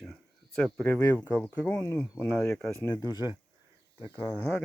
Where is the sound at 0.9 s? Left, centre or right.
Left.